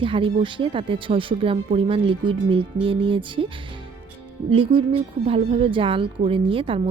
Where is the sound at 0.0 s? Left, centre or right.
Right.